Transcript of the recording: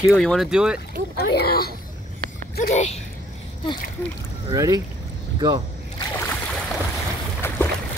Q, you want to do it? Oh yeah. Okay. Ready? Go.